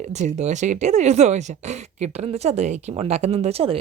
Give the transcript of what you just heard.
ദോശ കിട്ടിയത് ദോശ കിട്ടണമെന്ന് വെച്ചാൽ അത് കഴിക്കും, ഉണ്ടാക്കുന്നതെന്ന് വെച്ചാൽ അത്.